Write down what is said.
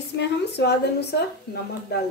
इसमें हम स्वाद अनुसार नमक डाल।